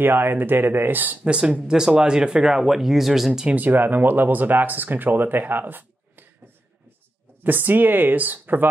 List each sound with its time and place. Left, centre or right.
0.0 s speech: right
1.2 s speech: right
3.4 s speech: right